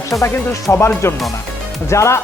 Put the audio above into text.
ব্যবসাটা কিন্তু সবার জন্য না। যারা